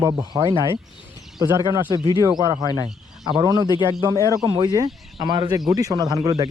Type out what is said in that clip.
হয় নাই, তো যার কারণে আসলে ভিডিও করা হয় নাই। আবার অন্যদিকে একদম এরকম ওই যে আমার যে গুটি সোনা ধানগুলো।